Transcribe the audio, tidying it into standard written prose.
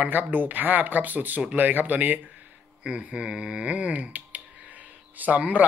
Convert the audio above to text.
ครับดูภาพครับสุดๆเลยครับตัวนี้ สำหรับ